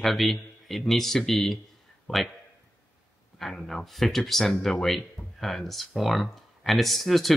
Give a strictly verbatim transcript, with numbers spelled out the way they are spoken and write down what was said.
Heavy. It needs to be like, I don't know, fifty percent of the weight uh, in this form. And it's still too